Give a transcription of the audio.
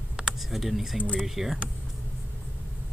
See if I did anything weird here.